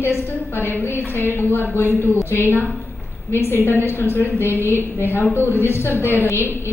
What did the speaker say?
Test for every child who are going to China, means international students, they have to register their name.